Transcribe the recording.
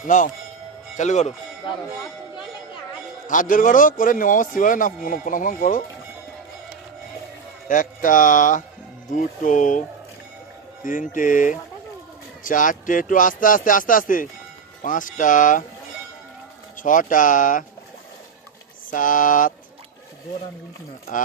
নাও চালু করো, হাত জোর করো, করে নমঃ শিবায় না প্রণাম প্রণাম করো। একটা, দুটো, তিনটে, চারটে, একটু আস্তে আস্তে আস্তে আস্তে, পাঁচটা, ছটা, সাত।